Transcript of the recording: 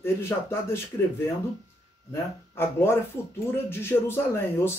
Ele já está descrevendo, né, a glória futura de Jerusalém, ou